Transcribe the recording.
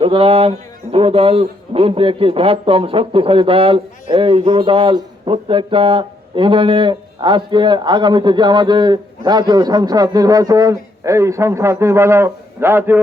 সুতরাং যুবদল বিএনপি একটি বৃহত্তম শক্তিশালী দল। এই যুবদল প্রত্যেকটা ইউনিয়নে আজকে আগামীতে যে আমাদের জাতীয় সংসদ নির্বাচন, এই সংসদ নির্বাচন জাতীয়।